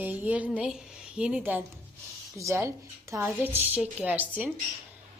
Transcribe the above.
Yerine yeniden güzel taze çiçek versin.